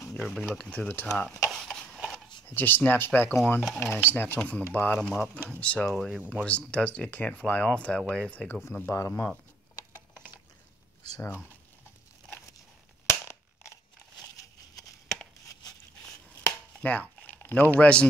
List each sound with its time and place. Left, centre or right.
0.2 s speech: centre
1.0 s speech: centre
1.5 s a sound: centre
2.4 s speech: left
5.9 s speech: centre
6.2 s speech: centre
8.9 s speech: left
11.1 s speech: left
13.1 s crushing: left
16.4 s chop: centre